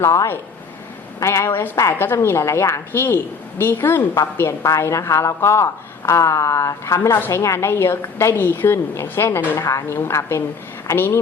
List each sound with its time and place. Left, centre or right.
0.0 s a woman's voice: left
9.6 s a woman's voice: left